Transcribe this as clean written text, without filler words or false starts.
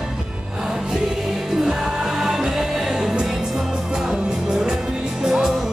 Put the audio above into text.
I keep climbing, the wind's gonna follow you wherever you go.